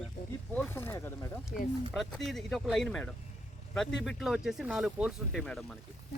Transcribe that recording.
ఈ పోల్స్ ఉన్నాయి కదా మేడం, ప్రతి ఇది ఒక లైన్ మేడం. ప్రతి బిట్లో వచ్చేసి 4 పోల్స్ ఉంటాయి మేడం మనకి.